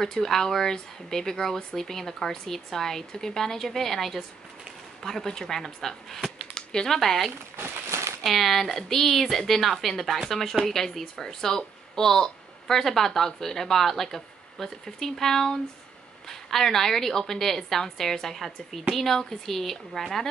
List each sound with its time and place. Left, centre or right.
0.0 s a woman's voice: centre
7.9 s a sound: right
8.2 s a woman's voice: centre